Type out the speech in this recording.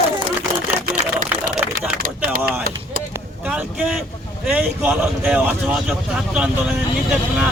দেখিয়ে দেবো কিভাবে বিচার করতে হয়। কালকে এই গোয়ালন্দে অসহযোগ ছাত্র আন্দোলনের নির্দেশনা।